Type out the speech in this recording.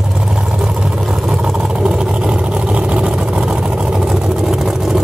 (no speech)